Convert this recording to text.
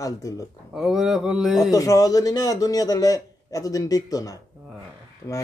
ফালতু লোক। অত সহজ হলি না দুনিয়া, তাহলে এতদিন টিকতো না। তোমার।